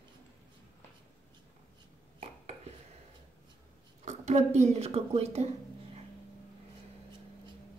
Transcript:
Как пропеллер какой-то.